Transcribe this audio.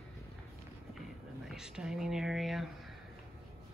And a nice dining area.